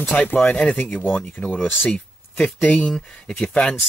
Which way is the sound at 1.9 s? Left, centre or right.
Centre.